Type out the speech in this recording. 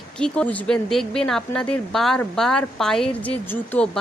কি করে বুঝবেন? দেখবেন আপনাদের বারবার পায়ের যে জুতো।